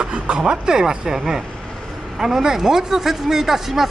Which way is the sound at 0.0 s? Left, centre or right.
Right.